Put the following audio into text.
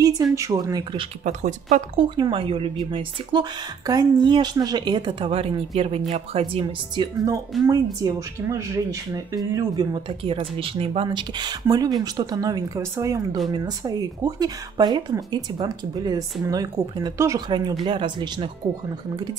Виден, черные крышки подходят под кухню, мое любимое стекло. Конечно же, это товары не первой необходимости, но мы, девушки, мы, женщины, любим вот такие различные баночки, мы любим что-то новенькое в своем доме, на своей кухне, поэтому эти банки были со мной куплены. Тоже храню для различных кухонных ингредиентов.